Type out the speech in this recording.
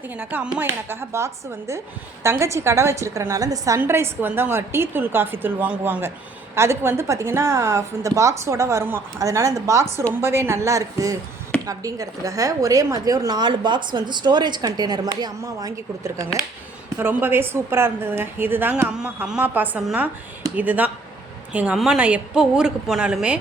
பார்த்தீங்கன்னாக்கா அம்மா எனக்காக பாக்ஸ் வந்து தங்கச்சி கடை வச்சுருக்கிறனால இந்த சன்ரைஸ்க்கு வந்து அவங்க டீ தூள் காஃபி தூள் வாங்குவாங்க. அதுக்கு வந்து பார்த்திங்கன்னா இந்த பாக்ஸோடு வருமா. அதனால் இந்த பாக்ஸ் ரொம்பவே நல்லா இருக்குது அப்படிங்கிறதுக்காக ஒரே மாதிரி ஒரு 4 பாக்ஸ் வந்து ஸ்டோரேஜ் கண்டெய்னர் மாதிரி அம்மா வாங்கி கொடுத்துருக்காங்க. ரொம்பவே சூப்பராக இருந்ததுங்க. இதுதாங்க அம்மா பாசம்னா இதுதான். எங்கள் அம்மா நான் எப்போ ஊருக்கு போனாலுமே.